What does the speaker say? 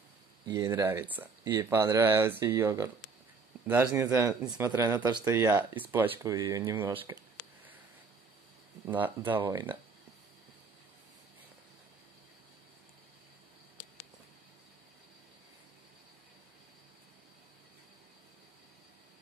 Ей нравится. Ей понравился йогурт. Даже несмотря на то, что я испачкал ее немножко. Она довольна.